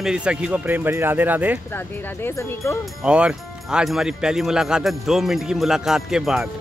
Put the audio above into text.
मेरी सखी को प्रेम भरी राधे राधे। राधे राधे सभी को। और आज हमारी पहली मुलाकात है 2 मिनट की मुलाकात के बाद।